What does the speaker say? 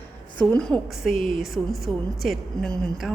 064007119